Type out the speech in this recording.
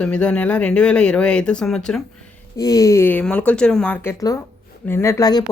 9వ నెల 2025 సంవత్సరం. ఈ మొలకల చెరువు మార్కెట్లో నిన్నట్లాగే.